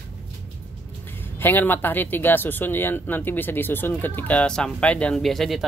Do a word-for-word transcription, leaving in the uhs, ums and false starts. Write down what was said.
Hanger matahari tiga susun ya, nanti bisa disusun ketika sampai dan biasa ditaruh.